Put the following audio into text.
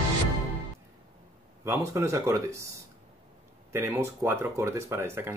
Vamos con los acordes. Tenemos cuatro acordes para esta canción.